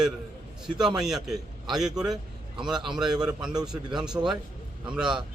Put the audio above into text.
সীতা মাইয়াকে আগে করে আমরা এবারে পাণ্ডবেশ্বর বিধানসভায় আমরা।